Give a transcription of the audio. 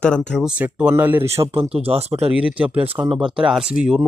ಅಂತ ಹೇಳ್ಬೋದು. Set 1ಲ್ಲಿ Rishabh Pantu, Jose Buttler ಈ ರೀತಿಯ ಪ್ಲೇಯರ್ಸ್ಗಳನ್ನ ಬರ್ತಾರೆ. RCB ಇವ್ರನ್ನೂ.